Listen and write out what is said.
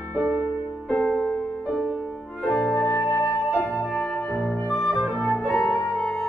(no speech)